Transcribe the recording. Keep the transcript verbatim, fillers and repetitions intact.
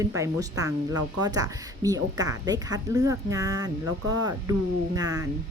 นไปมุสตัง เราก็จะมีโอกาสได้คัดเลือกงาน แล้วก็ดูงาน